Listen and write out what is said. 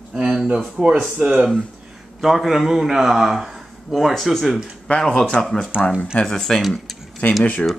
And of course, Dark of the Moon Walmart exclusive Battlehooks Optimus Prime has the same issue.